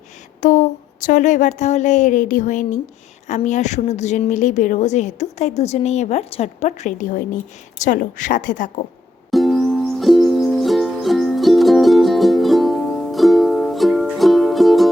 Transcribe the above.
তো চলো এবার তাহলে রেডি হয়ে নিই। আমি আর সোনু দুজন মিলেই বেরোবো যেহেতু, তাই দুজনেই এবার ঝটপট রেডি হয়ে নিই। চলো সাথে থাকো।